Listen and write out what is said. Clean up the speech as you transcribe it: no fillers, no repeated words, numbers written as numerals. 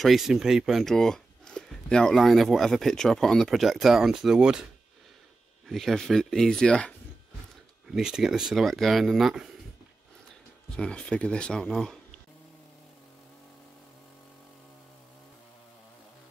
Tracing paper and draw the outline of whatever picture I put on the projector onto the wood. Make everything easier, at least to get the silhouette going and that. So I figure this out now.